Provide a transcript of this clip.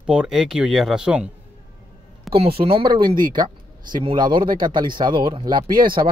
por X o Y razón. Como su nombre lo indica, simulador de catalizador, la pieza va